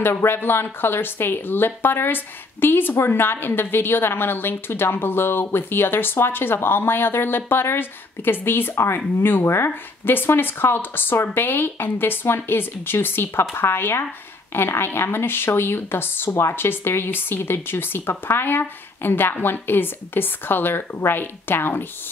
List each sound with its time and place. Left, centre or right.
0.0 s speech: left